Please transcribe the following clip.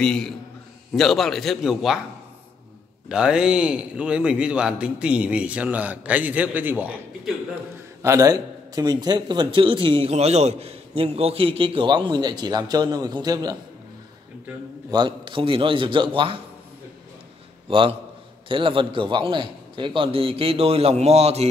Vì nhỡ bác lại thếp nhiều quá. Đấy, lúc đấy mình mới bàn tính tỉ mỉ xem là cái gì thếp, cái gì bỏ. Cái chữ thôi. À đấy, thì mình thếp cái phần chữ thì không nói rồi, nhưng có khi cái cửa võng mình lại chỉ làm trơn thôi, mình không thếp nữa. Vâng, không thì nó lại rực rỡ quá. Vâng, thế là phần cửa võng này. Thế còn thì cái đôi lòng mo thì.